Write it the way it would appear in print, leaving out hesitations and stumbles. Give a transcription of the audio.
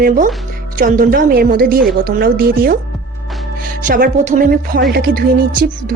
নেব। চন্দনটাও আমি এর মধ্যে দিয়ে দেবো, তোমরাও দিয়ে দিও। সবার প্রথমে আমি ফলটাকে ধুয়ে নিচ্ছি।